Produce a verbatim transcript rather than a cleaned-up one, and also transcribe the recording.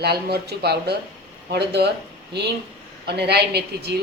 લાલ મરચું પાવડર, હળદર, હિંગ અને રાઈ, મેથી, જીરું.